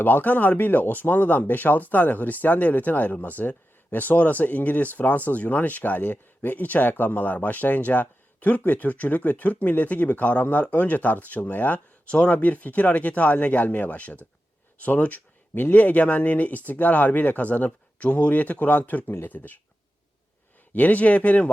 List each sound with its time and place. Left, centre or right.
0.0 s speech: left
20.7 s speech: left